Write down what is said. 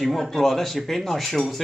Tsis muaj pluas tab sis peb noj su xwb.